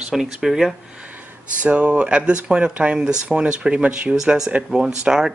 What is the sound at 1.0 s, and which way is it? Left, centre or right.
Speech, right.